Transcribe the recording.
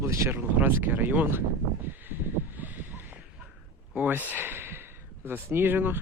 Червоноградський район. Ось. Засніжено.